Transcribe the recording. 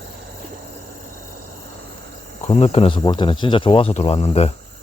건너편에서 볼 때는 진짜 좋아서 들어왔는데.